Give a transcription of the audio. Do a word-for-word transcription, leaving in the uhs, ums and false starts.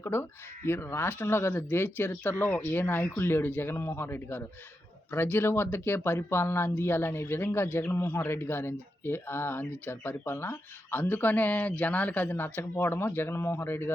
ఈ రాష్ట్రంలో కాదు, దేశ చరిత్రలో ఏ నాయకుడు లేడు జగన్మోహన్ రెడ్డి గారు. ప్రజల వద్దకే పరిపాలన అందియాలనే విధంగా జగన్మోహన్ రెడ్డి గారు అందించారు పరిపాలన. అందుకనే జనాలకి అది నచ్చకపోవడము జగన్మోహన్ రెడ్డి గారు.